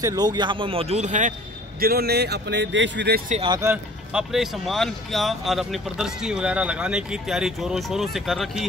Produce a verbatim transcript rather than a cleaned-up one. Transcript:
से लोग यहाँ पर मौजूद हैं जिन्होंने अपने देश विदेश से आकर अपने सामान का और अपनी प्रदर्शनी वगैरह लगाने की तैयारी जोरों शोरों से कर रखी।